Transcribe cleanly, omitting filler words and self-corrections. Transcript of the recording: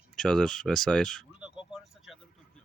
Çadır vesaire. Bunu da koparırsa çadırı topluyor.